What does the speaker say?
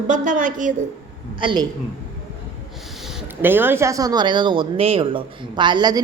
നിർബന്ധമാക്കിയത് അല്ലേ? ദൈവവിശ്വാസം എന്ന് പറയുന്നത് ഒന്നേ ഉള്ളൂ. പലതിനും.